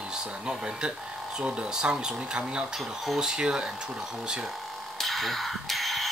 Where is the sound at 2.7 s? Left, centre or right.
Centre.